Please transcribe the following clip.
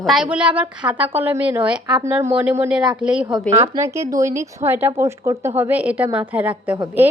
তাই বলে আবার খাতা কলমে নয়, আপনার মনে মনে রাখলেই হবে। আপনাকে দৈনিক 6টা পোস্ট করতে হবে, এটা মাথায় রাখতে হবে।